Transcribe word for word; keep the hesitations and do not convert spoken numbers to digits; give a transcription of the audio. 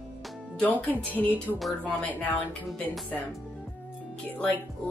Don't continue to word vomit now and convince them. Get, like,